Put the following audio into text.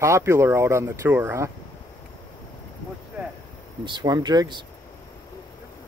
Popular out on the tour, huh? What's that? Some swim jigs?